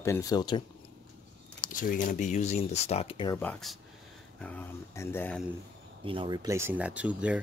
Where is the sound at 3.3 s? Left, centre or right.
Centre.